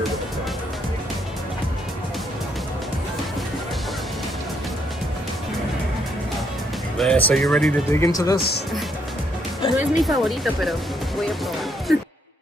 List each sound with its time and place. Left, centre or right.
7.0 s speech: centre
8.4 s speech: left
9.6 s music: centre
9.9 s speech: centre